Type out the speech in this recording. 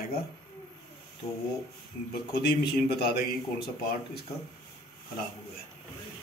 आएगा तो वो खुद ही मशीन बता देगी कौन सा पार्ट इसका ख़राब हुआ है।